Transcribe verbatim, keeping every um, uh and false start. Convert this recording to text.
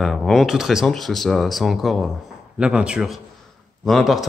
Euh, vraiment toute récente parce que ça sent encore euh, la peinture dans l'appartement.